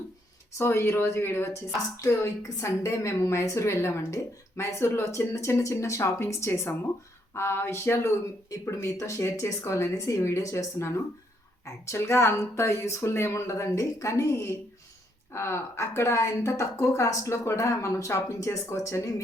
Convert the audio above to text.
So ఈరోజు video వచ్చేసి last week Sunday మేము మైసూర్ వెళ్ళామండి. మైసూర్లో చిన్న చిన్న చిన్న షాపింగ్స్ చేసాము. ఆ విషయాలు ఇప్పుడు మీతో షేర్ చేసుకోవాలనేసి ఈ వీడియో చేస్తున్నాను. యాక్చువల్గా అంత యూస్ఫుల్ ఏముండదండి, కానీ అక్కడ ఎంత తక్కువ కాస్ట్లో కూడా మనం షాపింగ్ చేసుకోవచ్చని.